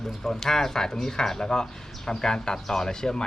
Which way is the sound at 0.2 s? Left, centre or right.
Centre.